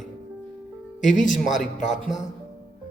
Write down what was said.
એવી જ મારી પ્રાર્થના.